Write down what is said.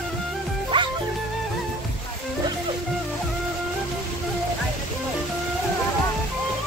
(no speech)